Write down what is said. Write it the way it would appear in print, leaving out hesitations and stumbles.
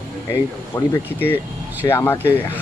এই পরিপ্রেক্ষিতে সে আমাকে।